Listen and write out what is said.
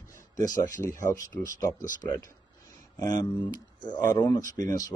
This actually helps to stop the spread. Our own experience.